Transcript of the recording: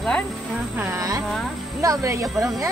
Ajá. No, hombre, yo pero me